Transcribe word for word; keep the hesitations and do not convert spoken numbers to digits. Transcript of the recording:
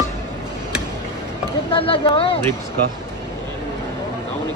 कितना लगा है? रिब्स का।